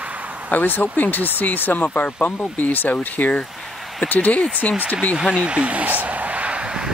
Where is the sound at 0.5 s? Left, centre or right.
Left.